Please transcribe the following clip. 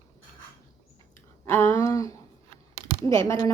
Ah, hindi, meron.